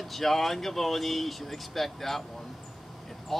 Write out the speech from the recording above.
John Govoni, you should expect that one. And